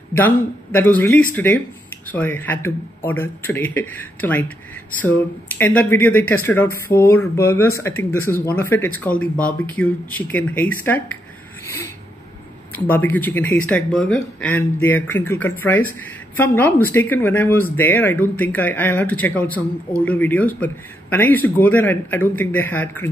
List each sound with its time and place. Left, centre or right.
0.1 s a woman's voice: centre
11.6 s a sound: centre
12.7 s a woman's voice: centre